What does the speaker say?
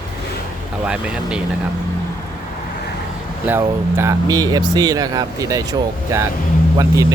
ถวายแม่ฮันนี่นะครับ แล้วก็มี FC นะครับที่ได้โชคจากวันที่